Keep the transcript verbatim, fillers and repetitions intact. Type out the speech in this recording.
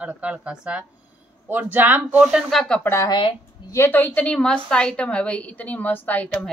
हल्का हल्का सा। और जाम कॉटन का कपड़ा है ये। तो इतनी मस्त आइटम है भाई, इतनी मस्त आइटम है।